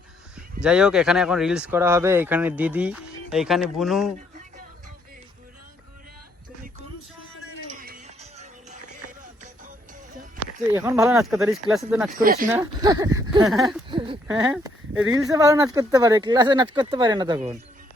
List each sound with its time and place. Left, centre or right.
0.6 s speech: centre
7.7 s music: right
10.8 s speech: centre
12.2 s speech: right
12.5 s speech: centre
13.6 s speech: centre
13.9 s a sound: centre
14.3 s speech: centre